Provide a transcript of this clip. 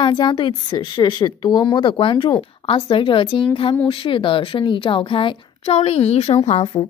大家对此事是多么的关注。而随着精英开幕式的顺利召开，赵丽颖一身华服。